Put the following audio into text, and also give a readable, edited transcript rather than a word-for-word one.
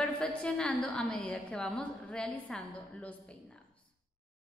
Perfeccionando a medida que vamos realizando los peinados.